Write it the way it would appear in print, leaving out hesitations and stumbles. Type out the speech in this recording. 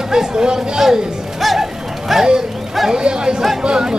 Escobar Llaves. A ver, todavía esas palmas.